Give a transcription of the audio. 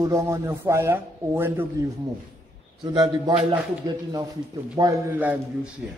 Down on your fire or when to give more, so that the boiler could get enough heat to boil the lime juice here.